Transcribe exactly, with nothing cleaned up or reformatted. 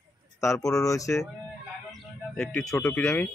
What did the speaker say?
তারপরে রয়েছে একটি ছোট পিরামিড।